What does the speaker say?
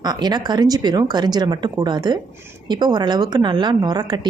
ஏன்னா கரிஞ்சு போயிடும், கரிஞ்சிட மட்டும் கூடாது. இப்போ ஓரளவுக்கு நல்லா நுர கட்டி.